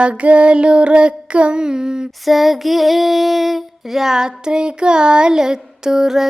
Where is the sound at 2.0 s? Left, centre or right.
Centre.